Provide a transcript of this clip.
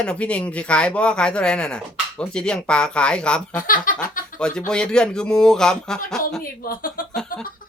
พี่เน่งสิขายบ่ขายเท่าไหร่นั่นน่ะ ผมสิเลี้ยงปลาขายครับ ก็จะบ่เฮ็ดเรือนคือหมู่ครับ ก็ทมอีกบ่